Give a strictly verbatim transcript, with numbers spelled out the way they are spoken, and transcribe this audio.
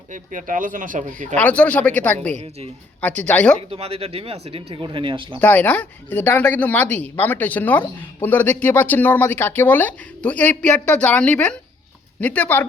এই পেয়ারটা আলোচনা সাপেক্ষে। আলোচনা সাপেক্ষে থাকবে। জি। আচ্ছা, যাই হোক। কিন্তু মাদিটা ডিমে আছে, ডিম থেকে উঠে নিয়ে আসলাম। তাই না? এই যে ডানাটা কিন্তু মাদি, বামেরটা হচ্ছে নর। বন্ধুরা দেখতে পাচ্ছেন নর মাদি কাকে বলে। তো এই পেয়ারটা যারা নেবেন নিতে পারবেন।